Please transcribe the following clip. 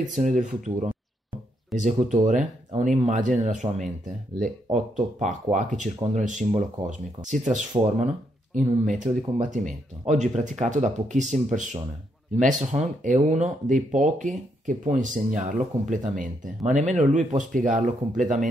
Predizioni del futuro. L'esecutore ha un'immagine nella sua mente. Le otto Pakua che circondano il simbolo cosmico si trasformano in un metodo di combattimento, oggi praticato da pochissime persone. Il maestro Hong è uno dei pochi che può insegnarlo completamente, ma nemmeno lui può spiegarlo completamente.